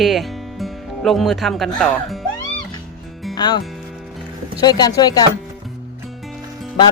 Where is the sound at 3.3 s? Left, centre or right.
Centre.